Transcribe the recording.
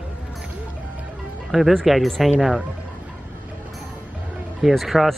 Look at this guy just hanging out. He has crossed